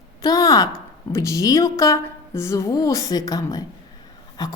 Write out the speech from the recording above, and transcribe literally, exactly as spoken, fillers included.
Так, бджілка з вусиками. А